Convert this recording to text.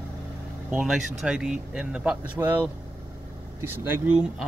All nice and tidy in the back as well. Decent leg room.